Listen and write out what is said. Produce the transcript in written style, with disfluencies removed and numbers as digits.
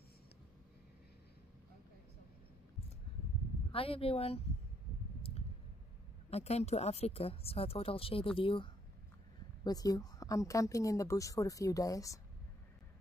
Hi everyone. I came to Africa, so I thought I'll share the view with you. I'm camping in the bush for a few days.